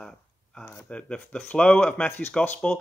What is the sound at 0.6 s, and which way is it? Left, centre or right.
Speech, left.